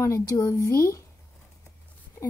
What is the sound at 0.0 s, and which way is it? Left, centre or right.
Speech, left.